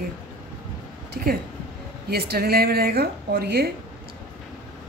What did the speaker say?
ठीक है, ये स्टैंडिंग लाइन में रहेगा और ये।